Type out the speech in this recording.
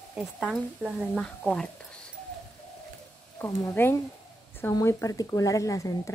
Están los demás cuartos. Como ven, son muy particulares las entradas.